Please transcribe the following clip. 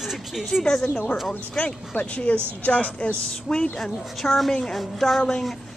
She doesn't know her own strength, but she is just as sweet and charming and darling.